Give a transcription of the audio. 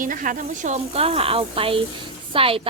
นี่นะคะท่านผู้ชมก็เอาไปใส่